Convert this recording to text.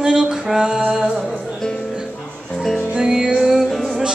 Little crowd. The usual.